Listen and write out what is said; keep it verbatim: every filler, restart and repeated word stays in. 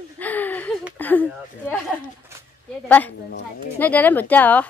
ไป นี่เดี๋ยวได้หมดเจ้า.